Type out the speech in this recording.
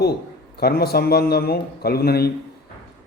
కర్మ సంబంధము కలుగునని.